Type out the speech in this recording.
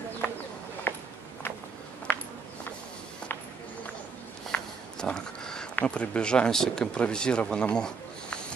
Так, мы приближаемся к импровизированному.